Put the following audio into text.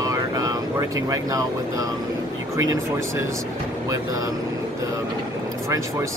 Are working right now with Ukrainian forces, with the French forces.